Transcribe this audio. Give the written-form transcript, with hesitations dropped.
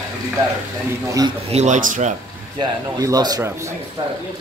It'll be better. Then you don't have to hold He likes on. strap. Yeah, no. He loves straps. It's better.